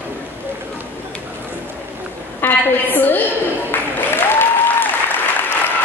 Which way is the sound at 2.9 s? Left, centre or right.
Left.